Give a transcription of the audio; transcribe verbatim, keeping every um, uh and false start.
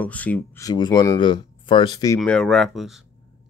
She, she was one of the first female rappers.